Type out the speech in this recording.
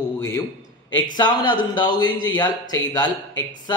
പോവുകയും എക്സാമിന് അത് ഉണ്ടാവുകയും ചെയ്താൽ.